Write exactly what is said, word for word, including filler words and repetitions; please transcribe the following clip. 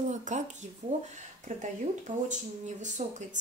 Как его продают по очень невысокой